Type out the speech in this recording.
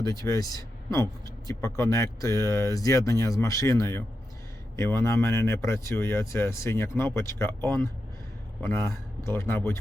Весь, ну, типа connect, з'єднання з машиною. І вона в мене не працює. Оця синя кнопочка ON, вона должна бути.